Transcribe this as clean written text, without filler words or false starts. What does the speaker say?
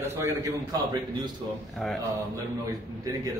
That's why I got to give him a call, break the news to him. All right. Let him know he didn't get.